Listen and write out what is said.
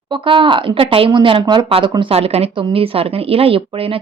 ఇంకా టైం ఉంది అనుకున్న వాళ్ళు 11 సార్లు కానీ 9 సార్లు కానీ ఇలా ఎప్పుడైనా.